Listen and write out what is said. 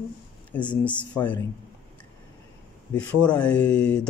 Is misfiring. Before I